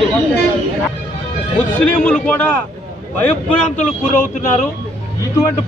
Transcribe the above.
ముస్లింలు కూడా భయభ్రాంతులకు గురవుతున్నారు. ఇటువంటి.